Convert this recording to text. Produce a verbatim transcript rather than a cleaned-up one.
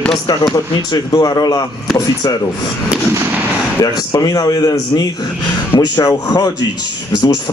Jednostkach ochotniczych była rola oficerów. Jak wspominał jeden z nich, musiał chodzić wzdłuż